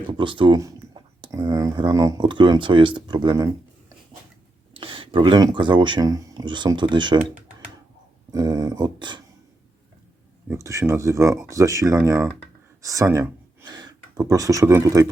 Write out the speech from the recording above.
Po prostu rano odkryłem, co jest problemem. Problemem okazało się, że są to dysze od, jak to się nazywa, od zasilania ssania. Po prostu szedłem tutaj.